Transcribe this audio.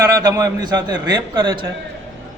નરાધમો એમની સાથે રેપ કરે છે.